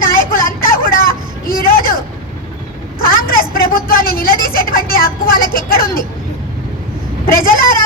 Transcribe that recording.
నాయకులంతా కూడా ఈ రోజు కాంగ్రెస్ ప్రభుత్వాన్ని నిలదీసేటువంటి హక్కు వాళ్ళకి ఎక్కడుంది? ప్రజలారా.